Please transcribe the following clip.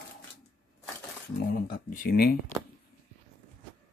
Semua lengkap di sini.